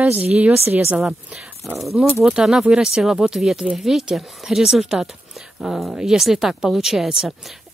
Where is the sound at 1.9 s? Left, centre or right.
Right.